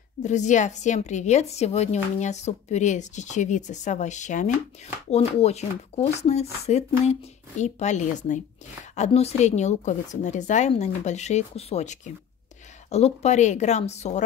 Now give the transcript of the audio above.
Друзья, всем привет! Сегодня у меня суп-пюре из чечевицы с овощами. Он очень вкусный, сытный и полезный. Одну среднюю луковицу нарезаем на небольшие кусочки. Лук-порей грамм 40.